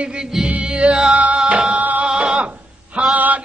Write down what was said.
그지야.